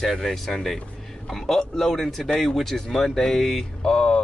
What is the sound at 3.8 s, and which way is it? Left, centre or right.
Speech, centre.